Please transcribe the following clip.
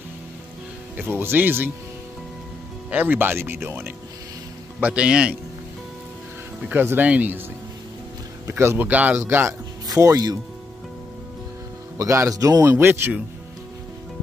If it was easy, everybody be doing it. But they ain't. Because it ain't easy. Because what God has got for you, what God is doing with you,